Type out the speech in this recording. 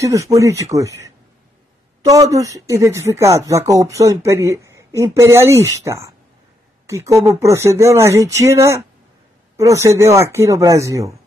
Partidos políticos, todos identificados, a corrupção imperialista, que como procedeu na Argentina, procedeu aqui no Brasil.